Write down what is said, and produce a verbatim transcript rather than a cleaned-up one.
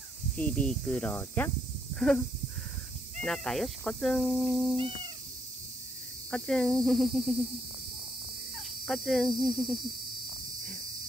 ちびくろちゃん。仲良しコツン。コツン。コツン。